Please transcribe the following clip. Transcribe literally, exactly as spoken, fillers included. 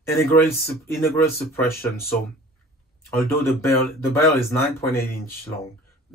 Integral, integral suppression. So although the barrel, the barrel is nine point eight inch long,